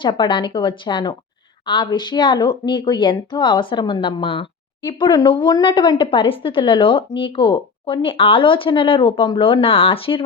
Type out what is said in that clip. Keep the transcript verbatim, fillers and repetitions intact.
చెప్పడానికి వచ్చాను. ఆ విషయాలు నీకు ఎంతో అవసరముందమ్మా. ఇప్పుడు నువ్వున్నటువంటి పరిస్థితులలో నీకు కొన్ని ఆలోచనల రూపంలో నా ఆశీర్వాదం.